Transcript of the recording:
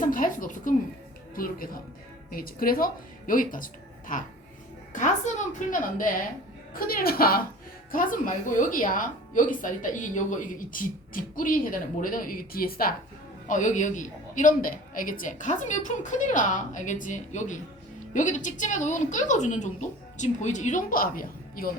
이상 갈 수가 없어. 그럼 부드럽게 가면 돼. 알겠지? 그래서 여기까지도 다. 가슴은 풀면 안 돼. 큰일 나. 가슴 말고 여기야. 여기 살 있다. 이게 여기 이게 이 뒷구리 해야 되나 뭐래 되나 이게 뒤에 살. 여기 이런데 알겠지? 가슴 여기 풀면 큰일 나. 알겠지? 여기도 찍지 말고 이거는 긁어주는 정도? 지금 보이지? 이 정도 압이야. 이거는.